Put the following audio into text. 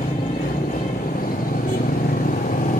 (no speech)